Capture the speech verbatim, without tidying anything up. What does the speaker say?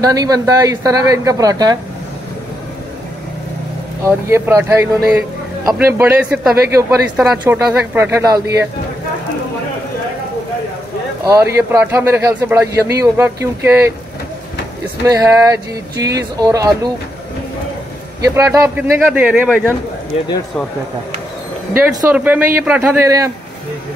नहीं बनता है, इस तरह का इनका पराठा है। और ये पराठा इन्होंने अपने बड़े से तवे के ऊपर इस तरह छोटा सा पराठा डाल दिया है। और ये पराठा मेरे ख्याल से बड़ा यमी होगा क्योंकि इसमें है जी चीज़ और आलू। ये पराठा आप कितने का दे रहे हैं भाईजान? ये डेढ़ सौ रुपये का। डेढ़ सौ रुपये में ये पराठा दे रहे हैं आप?